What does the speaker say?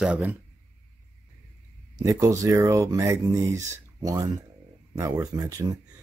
7. Nickel 0, manganese 1, not worth mentioning.